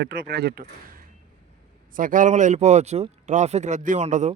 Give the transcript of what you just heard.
Metro project సకాలంలో వెళ్ళిపోవచ్చు, traffic రద్దీ ఉండదు.